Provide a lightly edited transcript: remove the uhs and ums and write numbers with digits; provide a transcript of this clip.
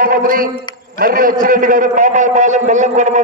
బహుమతిని మర్రి అచ్చిరెడ్డి గారు, పాపాయపాలెం, బెల్లంకొండ.